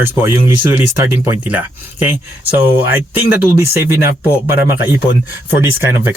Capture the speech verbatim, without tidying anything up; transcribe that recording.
po yung usually starting point nila. Okay? So, I think that will be safe enough po para makaipon for this kind of.